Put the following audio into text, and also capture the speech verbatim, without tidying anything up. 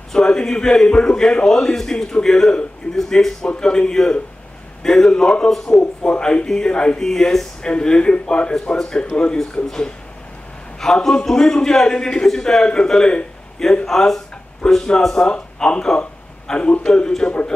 So I think if we are able to get all these things together in this next forthcoming year, there is a lot of scope for I T and I T E S and related part as far as technology is concerned. हातून तुम्ही तुमची identity कशी तयार करतले हे आज प्रश्न आसा आमकां आनी उत्तर दिवचें पडटलें.